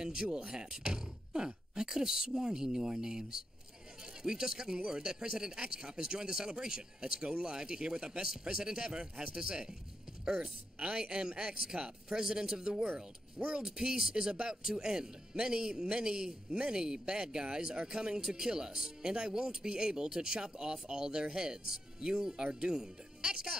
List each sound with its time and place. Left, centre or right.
0.0 s speech: right
12.8 s speech: right
13.7 s speech: right